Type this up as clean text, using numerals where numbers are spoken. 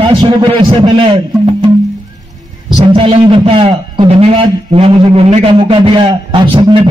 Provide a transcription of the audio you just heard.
बात शुरू करो इससे पहले संचालनकर्ता को धन्यवाद, यहाँ मुझे बोलने का मौका दिया। आप सबने।